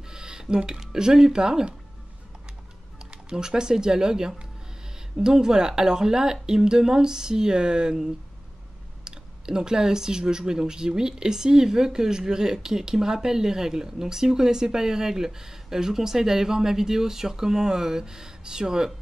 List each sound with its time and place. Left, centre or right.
0.0 s speech: centre
3.1 s speech: centre
9.0 s speech: centre